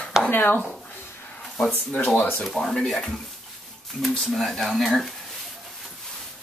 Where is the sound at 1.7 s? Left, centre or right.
Left.